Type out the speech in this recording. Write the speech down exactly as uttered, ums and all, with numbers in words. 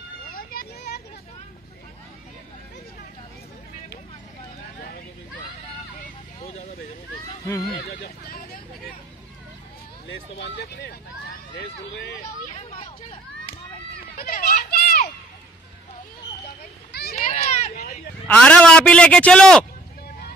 हम्म। Less तो बांध ले अपने, लेस खुल रहे हैं। आरव आप ही लेके चलो।